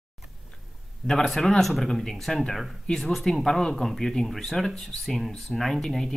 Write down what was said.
The Barcelona Supercomputing Center is boosting parallel computing research since 1989.